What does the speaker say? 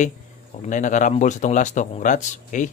Ug nay nakarambol sa tong last to. Congrats. Okay.